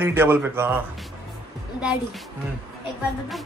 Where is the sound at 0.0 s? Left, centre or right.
Centre.